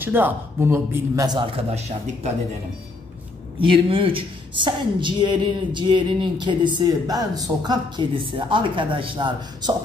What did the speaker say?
Da bunu bilmez arkadaşlar. Dikkat edelim. 23. Sen ciğerinin kedisi, ben sokak kedisi arkadaşlar.